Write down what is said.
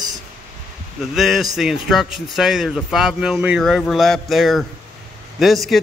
The instructions say there's a 5 millimeter overlap there. This gets